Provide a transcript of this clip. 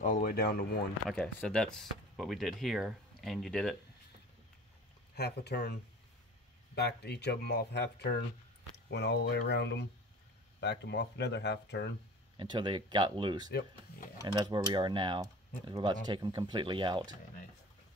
All the way down to one. Okay, so that's what we did here, and you did it half a turn, backed each of them off half a turn, went all the way around them, backed them off another half a turn. Until they got loose. Yep. Yeah. And that's where we are now. Yep. We're about to take them completely out. Very nice.